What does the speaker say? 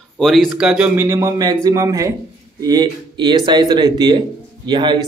और इसका जो मिनिमम मैक्सिमम है ये साइज रहती है। यहाँ।